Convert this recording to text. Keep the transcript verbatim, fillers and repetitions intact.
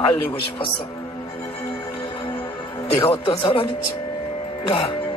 알리고 싶었어. 네가 어떤 사람인지. 나.